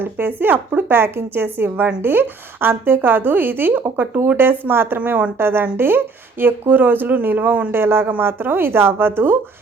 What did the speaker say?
కలిపేసి అప్పుడు ప్యాకింగ్ చేసి ఇవ్వండి. అంతేకాదు ఇది ఒక 2 డేస్ మాత్రమే ఉంటుందండి. ఎక్కువ రోజులు నిల్వ ఉండేలాగా మాత్రం ఇది అవ్వదు.